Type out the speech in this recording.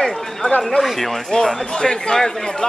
I got another one. Well, I just changed tires on my block.